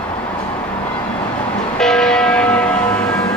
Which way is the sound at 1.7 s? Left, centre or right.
Centre.